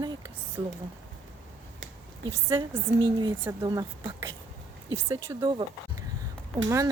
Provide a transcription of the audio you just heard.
Якесь слово. І все змінюється до навпаки. І все чудово. У мене.